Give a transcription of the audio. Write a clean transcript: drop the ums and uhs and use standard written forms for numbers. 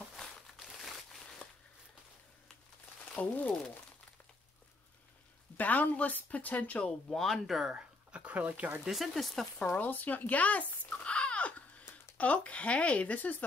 Oh. Boundless Potential Wander acrylic yarn. Isn't this the Furls yarn? Yes! Ah! Okay, this is the